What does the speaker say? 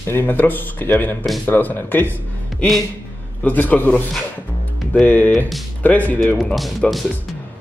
Milímetros que ya vienen preinstalados en el case y los discos duros de 3 y de 1. Entonces,